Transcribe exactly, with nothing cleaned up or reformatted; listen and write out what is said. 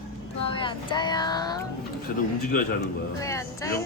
도아 왜 앉아요? 쟤도 움직여야 자는 거야. 왜 앉아요?